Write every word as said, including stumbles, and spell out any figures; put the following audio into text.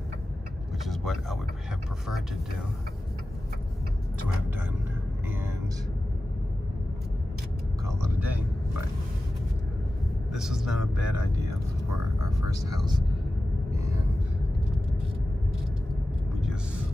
which is what I would have preferred to do, to have done, and call it a day. But this is not a bad idea for our first house, and we just